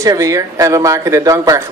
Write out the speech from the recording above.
Er weer en we maken er dankbaar.